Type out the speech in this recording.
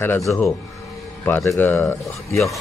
开了之后，把这个要。